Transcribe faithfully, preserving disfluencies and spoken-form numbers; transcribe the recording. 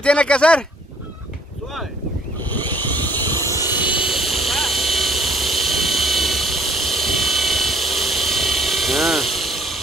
Tiene que ser. Suave. Ah.